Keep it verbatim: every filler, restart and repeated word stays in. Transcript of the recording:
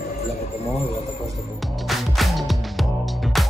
Для допомоги я також допомогу.